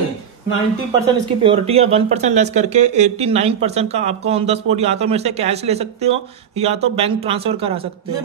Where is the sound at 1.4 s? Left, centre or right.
Centre.